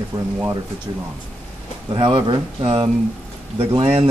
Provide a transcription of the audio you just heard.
If we're in water for too long. But however, the gland